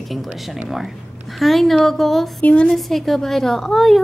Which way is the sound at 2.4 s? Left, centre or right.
Left.